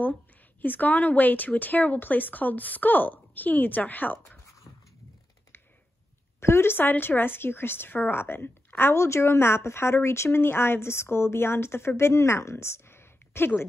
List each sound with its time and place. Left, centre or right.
0.6 s speech: left
6.4 s a woman's voice: left